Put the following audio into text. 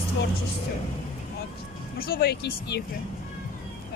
Творчістю. От. Можливо, якісь ігри.